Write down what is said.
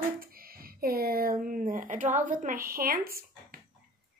Draw with my hands.